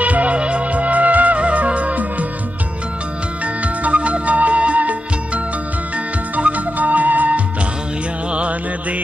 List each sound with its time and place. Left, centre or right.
0.0 s music: right
3.6 s music: right